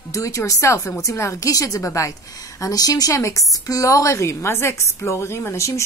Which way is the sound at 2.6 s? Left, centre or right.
Left.